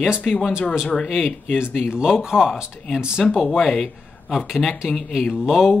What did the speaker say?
The SP1008 is the low cost and simple way of connecting a low